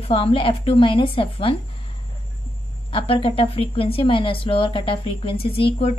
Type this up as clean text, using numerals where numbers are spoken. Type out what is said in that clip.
Formula F2 minus F1, upper cut off frequency minus lower cut off frequency is equal.